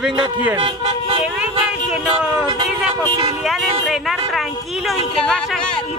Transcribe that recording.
Venga quién. Que venga el que nos dé la posibilidad de entrenar tranquilo y que no haya y